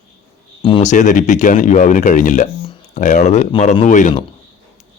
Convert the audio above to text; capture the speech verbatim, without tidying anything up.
മൂസയെ ധരിപ്പിക്കാൻ യുവാവിന് കഴിഞ്ഞില്ല. അയാളത് മറന്നുപോയിരുന്നു.